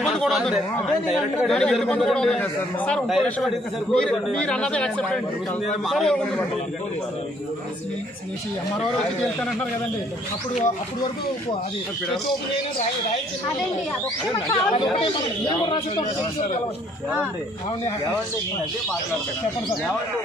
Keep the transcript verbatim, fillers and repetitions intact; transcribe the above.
ఇబ్బంది కూడా ఉందండి. దానికి ఇబ్బంది కూడా ఉందండి. సార్, ఇంకో విషయం అండి. మీరు మీరు అన్నదే యాక్సెప్ట్ అండి సార్. ఎంఆర్ఓ వచ్చి వెళ్తానంటున్నారు కదండి, అప్పుడు అప్పుడు వరకు అది చర్చ ఓపెన్ చేయని రాయి రాయి అదండి, అదొకటే మాకు కావాలి. అదొకటే మనం మేము కూడా రాసిస్తాం. ఏమండి? ఏమండి, నేను అదే మాట్లాడుతాను. చెప్పండి సార్. ఏమండి?